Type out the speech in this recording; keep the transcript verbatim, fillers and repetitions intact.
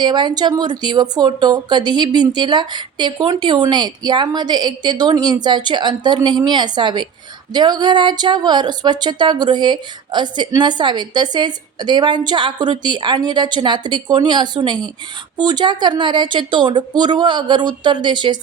देवांच्या मूर्ती व फोटो कधीही भिंतीला टेकवून ठेवू नयेत. यामध्ये एक ते दोन इंचाचे अंतर नेहमी असावे. देवघराच्या वर स्वच्छतागृहे असे नसावे. तसेच देवांच्या आकृती आणि रचना त्रिकोणी असू नये. पूजा करणाऱ्याचे तोंड पूर्व अगर उत्तर दिशेस.